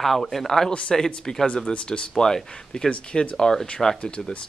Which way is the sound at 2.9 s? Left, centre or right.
Left.